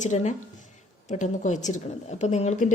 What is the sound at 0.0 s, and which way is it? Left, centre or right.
A woman's voice, left.